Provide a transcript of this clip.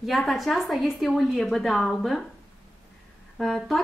Iată, aceasta este o lebădă albă. Toate